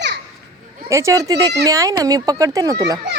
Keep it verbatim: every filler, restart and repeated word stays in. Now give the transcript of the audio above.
याच्यावरती देख, मी आहे ना, मी पकडते ना तुला.